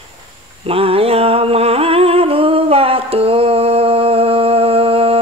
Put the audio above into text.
Maya malu batu.